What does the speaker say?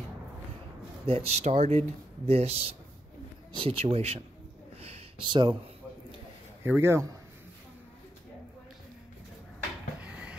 That started this situation. So here we go.